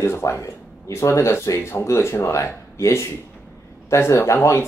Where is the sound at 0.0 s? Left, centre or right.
Left.